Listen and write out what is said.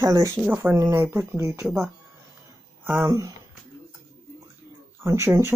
Hello, it's your friendly neighbourhood YouTuber. On June.